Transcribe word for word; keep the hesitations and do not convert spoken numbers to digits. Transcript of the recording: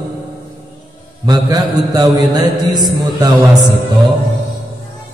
Maka utawi najis mutawasito.